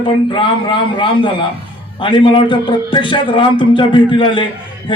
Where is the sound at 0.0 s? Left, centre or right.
Left.